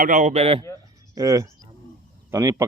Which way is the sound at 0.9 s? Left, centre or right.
Centre.